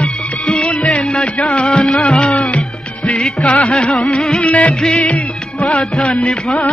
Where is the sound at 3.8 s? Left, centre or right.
Left.